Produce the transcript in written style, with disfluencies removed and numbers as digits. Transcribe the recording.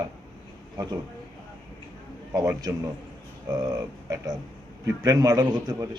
হয়তো পাওয়ার জন্য একটা প্রিপ্ল্যান মার্ডারও হতে পারে।